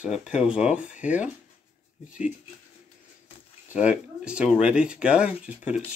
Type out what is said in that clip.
So it peels off here, you see. So it's all ready to go. Just put it